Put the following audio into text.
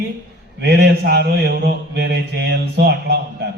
వేరే సారో ఎవరో వేరే జేఎల్సో అట్లా ఉంటారు.